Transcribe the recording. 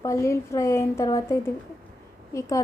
పల్లీలు ఫ్రై అయిన తర్వాత ఈ.